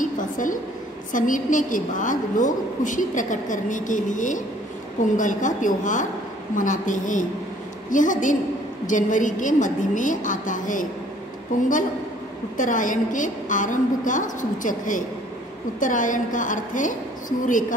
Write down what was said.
फसल समेटने के बाद लोग खुशी प्रकट करने के लिए पोंगल का त्योहार मनाते हैं। यह दिन जनवरी के मध्य में आता है। पोंगल उत्तरायण के आरंभ का सूचक है। उत्तरायण का अर्थ है सूर्य का।